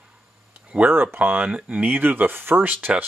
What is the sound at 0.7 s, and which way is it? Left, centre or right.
Speech, right.